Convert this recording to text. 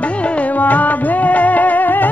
जेवा।